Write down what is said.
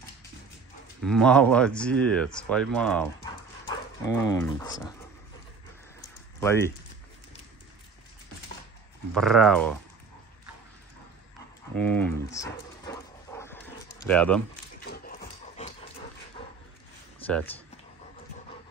Молодец, поймал. Умница. Лови. Браво. Умница. Рядом. Сядь.